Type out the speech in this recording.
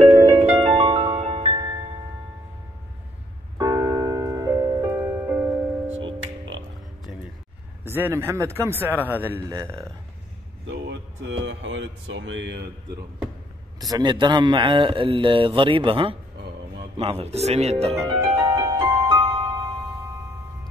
صوت رائع. جميل. زين محمد، كم سعره هذا؟ دوت حوالي 900 درهم. 900 درهم مع الضريبة، ها؟ مع الضريبة 900 درهم.